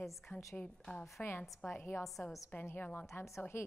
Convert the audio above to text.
His country, France, but he also has been here a long time. So he